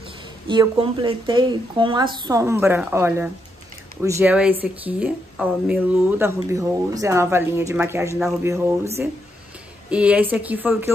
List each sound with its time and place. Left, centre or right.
0.5 s speech: centre
9.8 s speech: centre